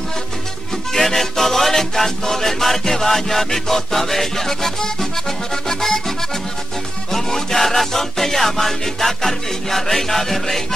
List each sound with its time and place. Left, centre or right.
0.9 s music: centre